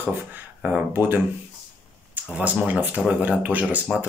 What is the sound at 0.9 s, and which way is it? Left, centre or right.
Speech, right.